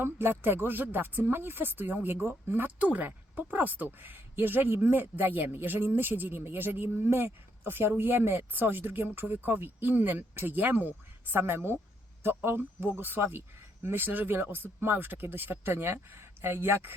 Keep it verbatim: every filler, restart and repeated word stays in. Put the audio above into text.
Dlatego, że dawcy manifestują jego naturę. Po prostu. Jeżeli my dajemy, jeżeli my się dzielimy, jeżeli my ofiarujemy coś drugiemu człowiekowi, innym czy jemu samemu, to on błogosławi. Myślę, że wiele osób ma już takie doświadczenie, jak